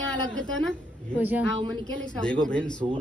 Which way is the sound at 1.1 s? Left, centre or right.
Centre.